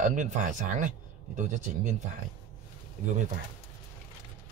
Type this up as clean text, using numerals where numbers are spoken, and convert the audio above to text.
Ấn bên phải sáng này thì tôi sẽ chỉnh bên phải, gương bên phải.